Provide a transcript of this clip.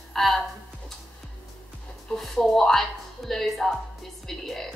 Before I close up this video.